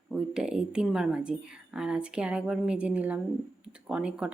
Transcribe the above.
ওইটা এই তিনবার মাজি। আর আজকে আরেকবার মেজে নিলাম, অনেক কটা।